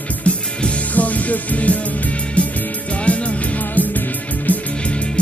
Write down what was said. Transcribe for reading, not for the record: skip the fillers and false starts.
Komm, gib mir deine Hand.